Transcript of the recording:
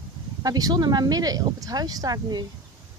Maar bijzonder, maar midden op het huis sta ik nu.